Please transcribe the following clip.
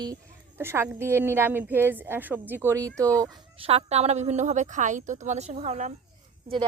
তো শাক দিয়ে নিরামিষ ভেজ সবজি করি। তো শাকটা আমরা বিভিন্নভাবে খাই। তো তোমাদের সঙ্গে ভাবলাম যে।